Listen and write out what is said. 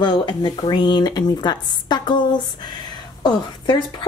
And the green, and we've got speckles. Oh, there's